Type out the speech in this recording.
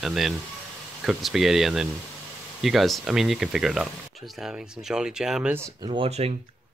And then cook the spaghetti, and then you guys, I mean, you can figure it out. Just having some jolly jammers and watching.